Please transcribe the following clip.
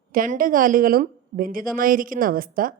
രണ്ട് കാലുകളും ബന്ധിതമായിരിക്കുന്ന അവസ്ഥ.